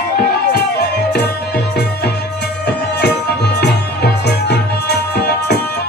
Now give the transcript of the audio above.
(no speech)